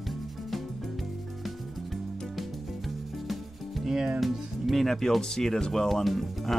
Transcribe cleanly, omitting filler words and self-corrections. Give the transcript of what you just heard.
And you may not be able to see it as well on